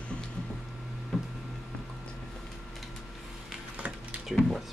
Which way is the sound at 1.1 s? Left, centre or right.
Centre.